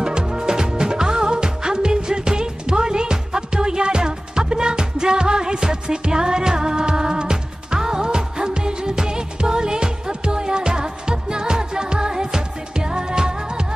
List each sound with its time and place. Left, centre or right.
0.0 s music: right